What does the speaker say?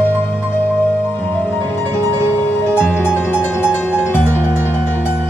(no speech)